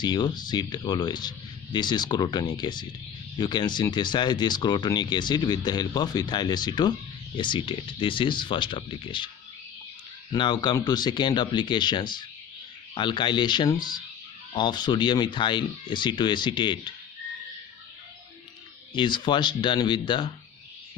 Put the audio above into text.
COCOH. This is crotonic acid. You can synthesize this crotonic acid with the help of ethyl acetoacetate. This is first application. Now come to second applications. Alkylations of sodium ethyl acetoacetate is first done with the